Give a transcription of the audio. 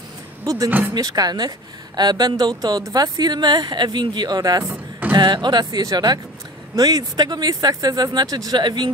Budynków mieszkalnych. Będą to dwa Silmy, Ewingi oraz Jeziorak. No i z tego miejsca chcę zaznaczyć, że Ewingi